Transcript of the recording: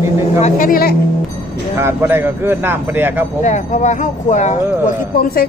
นิดนึงครับ แค่นี้แหละ ที่ขาดบ่ได้ก็คือน้ำปลาแดกครับผม แต่เพราะว่าเฮาขั่ว ขั่วขี้ปมใส่